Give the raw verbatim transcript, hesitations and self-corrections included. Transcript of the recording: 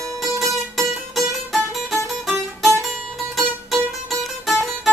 (no speech)